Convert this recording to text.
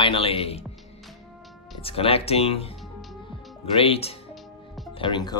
Finally, it's connecting. Great. Pairing code.